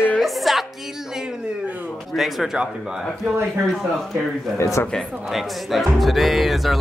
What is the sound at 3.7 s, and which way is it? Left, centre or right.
Speech, centre.